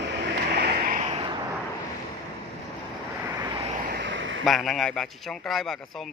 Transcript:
បាទហ្នឹងហើយបាទជាចុងក្រោយបាទក៏សូម។